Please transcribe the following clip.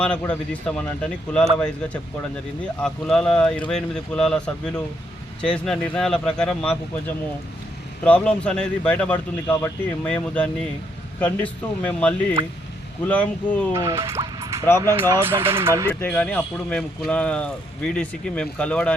కూడా విధిస్తామని అంటని కులాల వైజ్గా చెప్పుకోవడం జరిగింది. ఆ కులాల 28 కులాల సభ్యులు చేసిన నిర్ణయాల ప్రకారం మాకు కొంచెము ప్రాబ్లమ్స్ అనేది బయటపడుతుంది కాబట్టి మేము దాన్ని ఖండిస్తూ మేము మళ్ళీ కులంకు ప్రాబ్లం కావద్దంటని మళ్ళీ అయితే కానీ అప్పుడు మేము కుల వీడీసీకి మేము కలవడానికి.